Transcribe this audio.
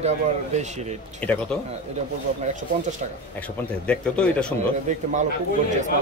এটা আবার বেশি রেট। এটা কত? হ্যাঁ, এটা পড়বে আপনার 150 টাকা। 150। দেখতে তো এটা সুন্দর, দেখতে মাল খুব গর্জিয়াস।